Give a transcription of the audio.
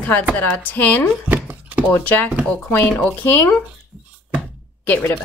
Cards that are 10 or jack or queen or king, get rid of